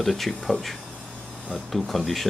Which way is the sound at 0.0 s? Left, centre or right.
Centre.